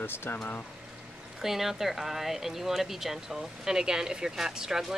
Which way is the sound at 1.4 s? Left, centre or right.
Centre.